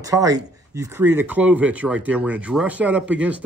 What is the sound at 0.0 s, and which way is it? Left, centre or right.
Speech, centre.